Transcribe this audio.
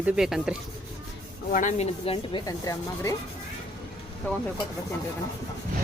ಇದು ಬೇಕಂತ್ರಿ, ಒಣ ಮೀನದ ಗಂಟು ಬೇಕಂತ್ರಿ ಅಮ್ಮಗ್ರಿ. ತೊಗೊಂಡು ಹೋಗಿ ಕೊಟ್ಟು ಬರ್ತೀನಿ ರೀ ಅದನ್ನು.